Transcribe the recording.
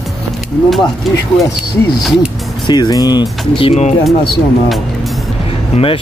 O nome artístico é Cizim. Cizim. Que no internacional.